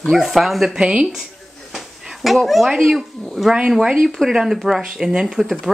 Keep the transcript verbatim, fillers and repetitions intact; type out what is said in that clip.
You found the paint? Well, why do you, Ryan, why do you put it on the brush and then put the brush